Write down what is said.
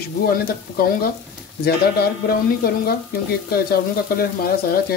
खुशबू आने तक पकाऊंगा। ज़्यादा डार्क ब्राउन नहीं करूँगा क्योंकि चावलों का कलर हमारा सारा चेंज।